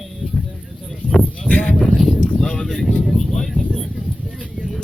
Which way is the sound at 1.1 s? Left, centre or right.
Centre.